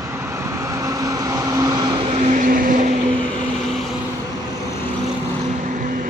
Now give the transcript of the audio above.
(no speech)